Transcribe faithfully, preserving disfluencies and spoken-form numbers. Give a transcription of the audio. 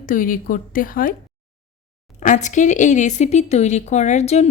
তৈরি করতে হয়। আজকের এই রেসিপি তৈরি করার জন্য।